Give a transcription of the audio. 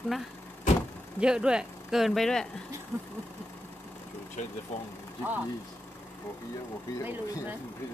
นะ เยอะด้วย เกินไปด้วย To change the phone GPS. Go here, go here. ไม่ลืมนะ Here.